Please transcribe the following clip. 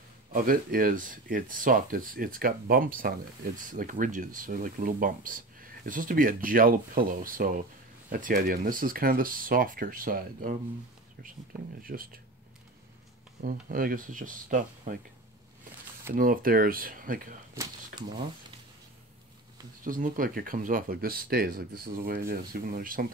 of it is it's soft. It's got bumps on it. It's like ridges, or like little bumps. It's supposed to be a gel pillow, so that's the idea. And this is kind of the softer side. Is there something? It's just, oh, I guess it's just stuff. Like, I don't know if there's, like, does this come off? This doesn't look like it comes off. Like, this stays. Like, this is the way it is, even though there's something.